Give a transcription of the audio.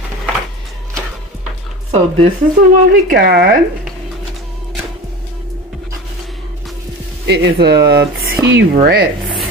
So this is the one we got. It is a T-Rex.